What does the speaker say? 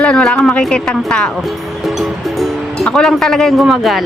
Wala kang makikitang tao. Ako lang talaga yung gumagala.